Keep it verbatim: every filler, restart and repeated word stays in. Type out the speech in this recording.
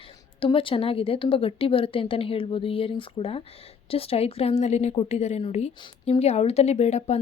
ತುಂಬ ಚೆನ್ನಾಗಿದೆ, ತುಂಬ ಗಟ್ಟಿ ಬರುತ್ತೆ ಅಂತಲೇ ಹೇಳ್ಬೋದು. ಇಯರಿಂಗ್ಸ್ ಕೂಡ ಜಸ್ಟ್ ಐದು ಗ್ರಾಮ್ನಲ್ಲಿನೇ ಕೊಟ್ಟಿದ್ದಾರೆ ನೋಡಿ. ನಿಮಗೆ ಅವಳದಲ್ಲಿ ಬೇಡಪ್ಪ.